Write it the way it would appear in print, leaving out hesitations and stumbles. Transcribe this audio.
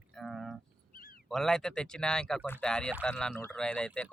వల్ల అయితే తెచ్చినా ఇంకా కొన్ని తయారు చేస్తాను. 125 అయితే.